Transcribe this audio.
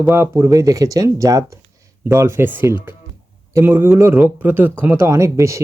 বা পূর্বেই দেখেছেন, জাত ডলফেস সিল্ক। এই মুরগিগুলোর রোগ প্রতিরোধ ক্ষমতা অনেক বেশি।